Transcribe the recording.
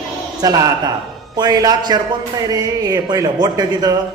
चला आता पहिलं अक्षर कोणतं आहे रे? हे पहिलं बोट ठेव तिथं.